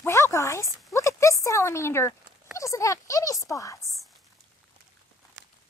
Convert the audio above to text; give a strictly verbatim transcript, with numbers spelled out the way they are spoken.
Wow, guys, look at this salamander. He doesn't have any spots.